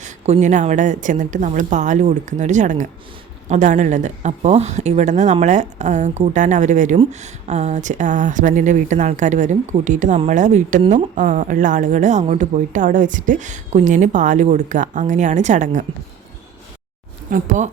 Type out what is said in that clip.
കുഞ്ഞിനെ അവിടെ ചെന്നിട്ട് നമ്മൾ പാല് കൊടുക്കുന്നൊരു ചടങ്ങ് അതാണുള്ളത്. അപ്പോൾ ഇവിടെ നിന്ന് നമ്മളെ കൂട്ടാൻ അവർ വരും, ഹസ്ബൻഡിന്റെ വീട്ടിൽ നിന്ന് ആൾക്കാർ വരും. കൂട്ടിയിട്ട് നമ്മളെ വീട്ടിൽ നിന്നും ഉള്ള ആളുകൾ അങ്ങോട്ട് പോയിട്ട് അവിടെ വെച്ചിട്ട് കുഞ്ഞിന് പാല് കൊടുക്കുക, അങ്ങനെയാണ് ചടങ്ങ്. അപ്പോൾ.